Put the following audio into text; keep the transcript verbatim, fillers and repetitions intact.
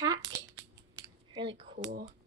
Pack. Really cool.